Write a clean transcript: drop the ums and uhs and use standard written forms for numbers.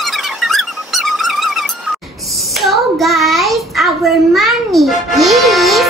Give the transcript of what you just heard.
So guys, our money is